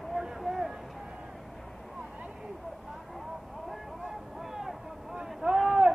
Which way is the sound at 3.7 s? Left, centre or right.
Centre.